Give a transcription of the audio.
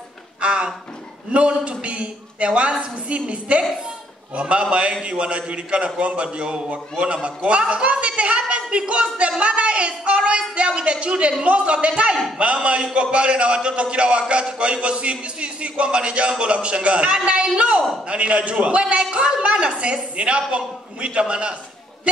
Are known to be the ones who see mistakes. Wamama wengi wanajulikana kwamba ndio wa kuona makosa. Of course, it happens because the mother is always there with the children most of the time. Mama yuko pale na watoto kila wakati, kwa hivyo si kwamba ni jambo la kushangaza. And I know Na ninajua when I call Manasseh, ninapomwita Manase.